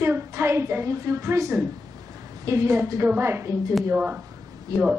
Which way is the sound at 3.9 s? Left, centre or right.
Right.